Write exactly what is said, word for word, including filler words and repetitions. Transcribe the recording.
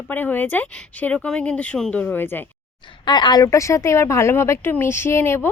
পরে হয়ে যায়, সেরকমই কিন্তু সুন্দর হয়ে যায়। আর আলুটার সাথে এবার ভালোভাবে একটু মিশিয়ে নেব।